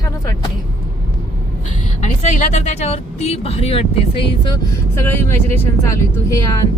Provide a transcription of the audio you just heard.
छानच वाटते. आणि सईला तर त्याच्यावर ती भारी वाटते. सईचं सगळं इमॅजिनेशन चालू आहे, तू हे आण.